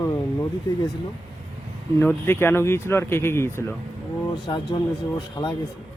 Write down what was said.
নদীতে গেছিল। নদীতে কেন গিয়েছিল আর কে কে গিয়েছিল? ও চারজন গেছে, ও শালা গেছে।